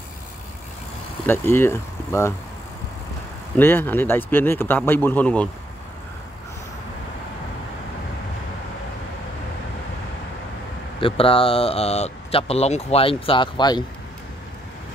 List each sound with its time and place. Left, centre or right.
1.2 s speech: centre
3.5 s speech: centre
11.0 s speech: left